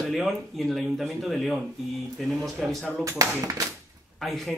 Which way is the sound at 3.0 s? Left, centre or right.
Right.